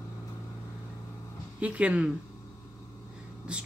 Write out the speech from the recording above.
He can